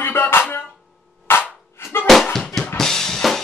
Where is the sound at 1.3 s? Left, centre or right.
Left.